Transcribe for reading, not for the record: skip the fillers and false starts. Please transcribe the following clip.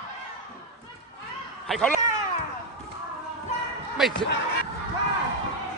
ให้เขา ไม่